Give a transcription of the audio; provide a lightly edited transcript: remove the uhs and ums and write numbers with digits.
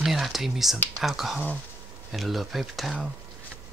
And then I take me some alcohol and a little paper towel.